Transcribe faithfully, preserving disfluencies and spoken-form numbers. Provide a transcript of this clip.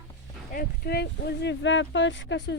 E, Której używa Polska.